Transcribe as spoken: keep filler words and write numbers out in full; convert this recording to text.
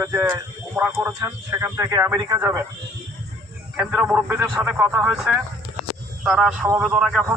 যে উমরা করেছেন, সেখান থেকে আমেরিকা যাবেন। কেন্দ্রীয় মুরব্বীদের সাথে কথা হয়েছে, তারা সমবেদনা জ্ঞাপন।